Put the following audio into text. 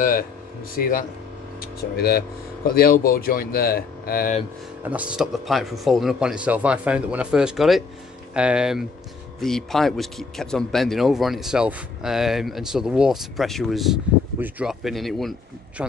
There, you see that? Sorry, there. Got the elbow joint there, and that's to stop the pipe from folding up on itself. I found that when I first got it, the pipe was kept on bending over on itself, and so the water pressure was dropping and it wouldn't